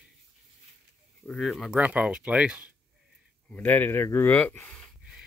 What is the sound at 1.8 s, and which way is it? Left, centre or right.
Speech, centre.